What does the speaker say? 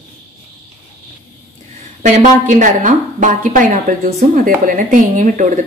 അപ്പൊ ഞാൻ ബാക്കി ഉണ്ടായിരുന്ന ബാക്കി പൈനാപ്പിൾ ജ്യൂസും അതേപോലെ തന്നെ തേങ്ങയും ഇട്ട് കൊടുത്തിട്ട്.